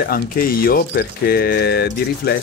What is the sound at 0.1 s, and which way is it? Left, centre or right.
Speech, left.